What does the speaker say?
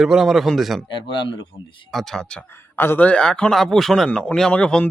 এরপরে আমারে ফোন দিছেন? এরপরে আপনার ফোন দিছি। আচ্ছা আচ্ছা আচ্ছা, তাই এখন আপু শোনেন না, উনি আমাকে ফোন।